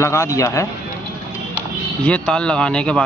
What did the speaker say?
लगा दिया है। ये तार लगाने के बाद।